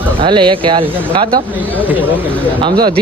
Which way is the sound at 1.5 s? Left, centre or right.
Centre.